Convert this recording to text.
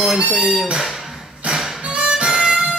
Огонь появилась.